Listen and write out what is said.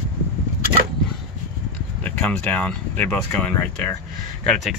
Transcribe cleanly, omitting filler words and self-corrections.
That comes down. They both go in right there. Got to take